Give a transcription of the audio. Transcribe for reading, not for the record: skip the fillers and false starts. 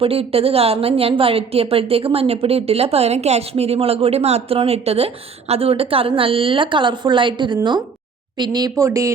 ഇട്ടത് കാരണം ഞാൻ വഴറ്റിയപ്പോഴത്തേക്ക് മഞ്ഞപ്പൊടി ഇട്ടില്ല, പകരം കാശ്മീരി മുളക് പൊടി മാത്രമാണ് ഇട്ടത്. അതുകൊണ്ട് കറി നല്ല കളർഫുള്ളായിട്ടിരുന്നു. പിന്നെ ഈ പൊടി.